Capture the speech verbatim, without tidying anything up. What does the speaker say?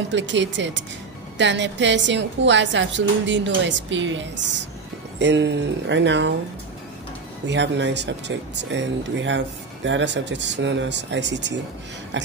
Complicated than a person who has absolutely no experience. In right now, we have nine subjects, and we have the other subject is known as I C T.